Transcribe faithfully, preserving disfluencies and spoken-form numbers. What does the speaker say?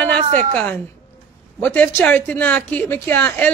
A second. But if Charity not keep me can't help.